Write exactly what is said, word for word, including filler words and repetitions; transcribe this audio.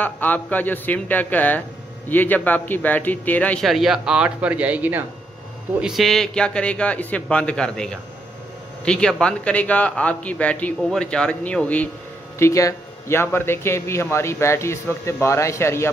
आपका जो सिमटेक है ये जब आपकी बैटरी तेरह इशारिया आठ पर जाएगी ना तो इसे क्या करेगा, इसे बंद कर देगा, ठीक है, बंद करेगा, आपकी battery over charge नहीं होगी, ठीक है। यहाँ पर देखें भी हमारी बैटरी इस वक्त बारह इशारिया।